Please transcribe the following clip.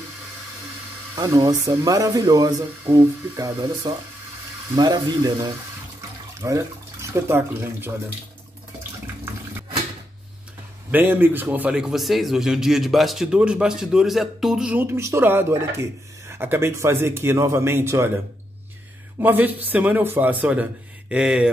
A nossa maravilhosa couve picada, olha só. Maravilha, né? Olha, espetáculo, gente, olha. Bem, amigos, como eu falei com vocês, hoje é um dia de bastidores. Bastidores é tudo junto, misturado, olha aqui. Acabei de fazer aqui novamente, olha. Uma vez por semana eu faço, olha.